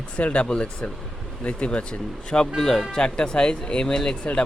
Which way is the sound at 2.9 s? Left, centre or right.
Left.